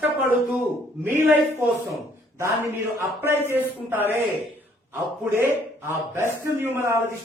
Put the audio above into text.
కష్టపడుతూ మీ లైఫ్ కోసం దాన్ని మీరు అప్లై చేసుకుంటారే, అప్పుడే ఆ బెస్ట్ న్యూమరాలజిస్ట్.